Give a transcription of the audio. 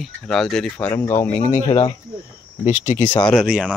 राज dairy farm, गांव Mingni Kheda, district Hisar, Haryana.